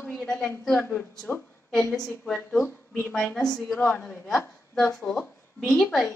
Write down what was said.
ബിയുടെ ലെങ്ത് കണ്ടുപിടിച്ചു. L is equal to B minus 0 ആണ് വരിക. Therefore B by